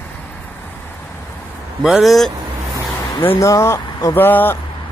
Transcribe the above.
Bon allez, maintenant on va.